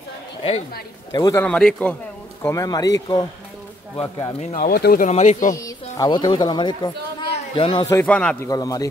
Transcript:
Ey, ¿te gustan los mariscos? ¿Comes mariscos? Porque a mí no. ¿A vos te gustan los mariscos? ¿A vos te gustan los mariscos? Yo no soy fanático de los mariscos.